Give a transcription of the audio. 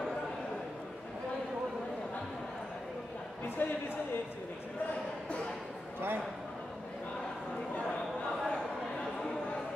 पीछे एक सेकंड।